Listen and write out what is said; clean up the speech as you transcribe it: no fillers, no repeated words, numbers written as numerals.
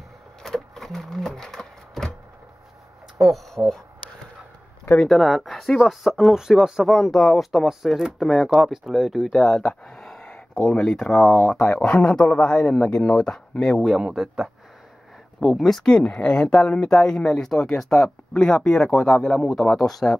Oho. Kävin tänään Siwassa, Nussivassa Fantaa ostamassa ja sitten meidän kaapista löytyy täältä 3 litraa, tai onhan tuolla vähän enemmänkin noita mehuja, mutta että kummiskin. Eihän täällä nyt mitään ihmeellistä oikeastaan, lihapiirakoita on vielä muutama tossa ja